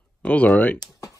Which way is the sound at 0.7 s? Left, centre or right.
Left.